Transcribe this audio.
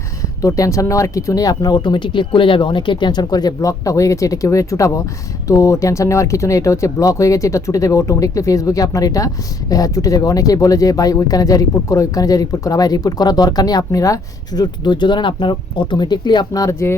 তো টেনশন নেওয়ার কিছু নেই, আপনার অটোমেটিকলি খুলে যাবে। অনেকেই টেনশন করে যে ব্লকটা হয়ে গেছে, এটা কীভাবে ছুটাবো। তো টেনশন নেওয়ার কিছু নেই, এটা হচ্ছে ব্লক হয়ে গেছে, এটা ছুটে যাবে অটোমেটিকলি ফেসবুকে আপনার এটা ছুটে যাবে। অনেকেই বলে যে ভাই ওইখানে যা রিপোর্ট করো, ওইখানে যা রিপোর্ট করো। ভাই রিপোর্ট করার দরকার নেই, আপনারা শুধু ধৈর্য ধরেন, আপনার অটোমেটিকলি আপনার যে